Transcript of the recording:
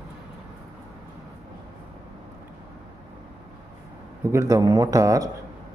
Look at the motor.